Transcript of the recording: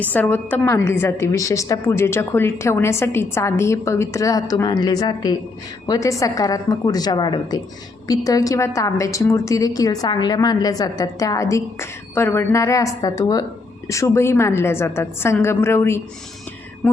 सर्वोत्तम मानली जाते. विशेषतः पूजेच्या खोलीत ठेवण्यासाठी चांदी हे पवित्र धातू मानले जाते व ते सकारात्मक ऊर्जा वाढवते. पितळ किंवा तांब्याची मूर्ती देखील चांगल्या मानल्या जातात. त्या अधिक परवडणाऱ्या असतात व शुभही मानल्या जातात. संगमरवरी.